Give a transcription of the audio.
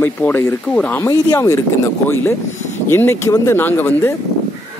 அமைப்போடு இருக்குது, ஒரு அமைதியாகவும் இருக்குது இந்த கோயில். இன்னைக்கு வந்து நாங்கள் வந்து